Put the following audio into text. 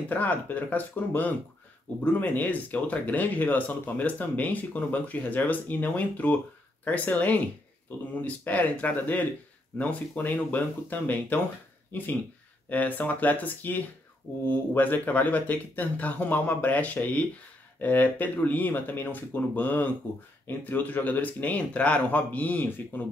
Entrado, Pedro Acácio ficou no banco. O Bruno Menezes, que é outra grande revelação do Palmeiras, também ficou no banco de reservas e não entrou. Carcelén, todo mundo espera a entrada dele, não ficou nem no banco também. Então, enfim, são atletas que o Wesley Carvalho vai ter que tentar arrumar uma brecha aí. Pedro Lima também não ficou no banco, entre outros jogadores que nem entraram. Robinho ficou no